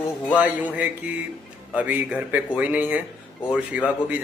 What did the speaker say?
वो हुआ यूं है कि अभी घर पे कोई नहीं है और शिवा को भी।